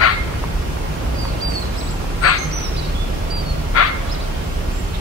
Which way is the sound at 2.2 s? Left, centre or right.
Left.